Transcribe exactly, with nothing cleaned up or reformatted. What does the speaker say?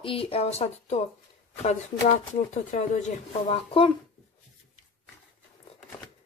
I evo sad to, kad vratimo, to treba dođe ovako.